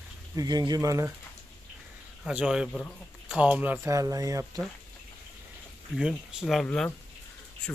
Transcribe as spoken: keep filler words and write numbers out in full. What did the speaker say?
Bugungi mana ajoyib bir taomlar tayyorlanyapti. Bugun sizlar bilan.